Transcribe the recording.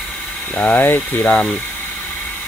Đấy thì làm.